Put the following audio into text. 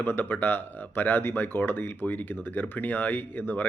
ബന്ധപ്പെട്ട പരാതിയുമായി കോടതിയിൽ പോയിരിക്കുന്നത്. ഗർഭിണിയായി എന്ന്.